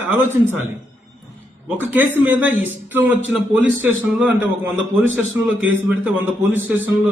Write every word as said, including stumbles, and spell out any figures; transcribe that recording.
ఆలోచించాలి. ఒక కేసు మీద ఇష్టం వచ్చిన పోలీస్ స్టేషన్ లో, అంటే ఒక వంద పోలీస్ స్టేషన్ లో కేసు పెడితే వంద పోలీస్ స్టేషన్ లో.